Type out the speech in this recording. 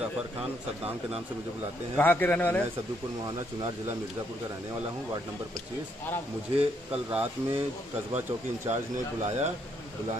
जाफर खान सद्दाम के नाम से मुझे बुलाते हैं। कहाँ के रहने वाले हैं? मैं सद्दूपुर मोहाना, चुनार, जिला मिर्जापुर का रहने वाला हूँ, वार्ड नंबर 25। मुझे कल रात में कस्बा चौकी इंचार्ज ने बुलाया।